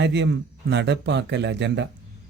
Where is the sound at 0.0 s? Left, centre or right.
Right.